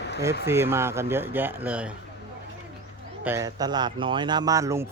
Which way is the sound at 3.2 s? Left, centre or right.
Centre.